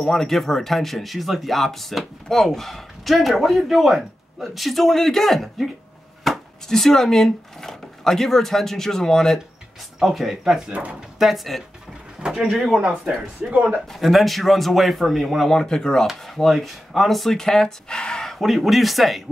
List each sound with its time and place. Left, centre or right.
0.0 s speech: centre
9.9 s speech: centre
10.7 s speech: right
11.1 s speech: centre
13.4 s speech: right
13.8 s speech: centre
16.3 s speech: centre
18.3 s speech: centre